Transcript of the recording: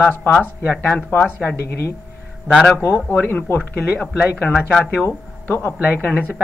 Class pass या 10th पास या degree धारक हो और इन पोस्ट के लिए अप्लाई करना चाहते हो तो अप्लाई करने से।